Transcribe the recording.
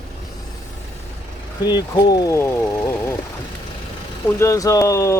그리고 운전석.